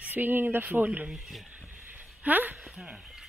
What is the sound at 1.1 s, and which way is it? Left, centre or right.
Speech, centre.